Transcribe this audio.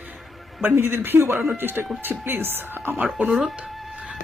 বা নিজেদের ভিউ বাড়ানোর চেষ্টা করছি। প্লিজ, আমার অনুরোধ।